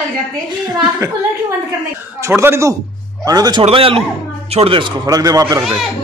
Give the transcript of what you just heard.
लग जाते हैं कि रात को कूलर क्यों बंद करने। छोड़ता नहीं तू अनु, तो छोड़ता नहीं आलू, छोड़ दे इसको, रख दे वहां पे रख दे।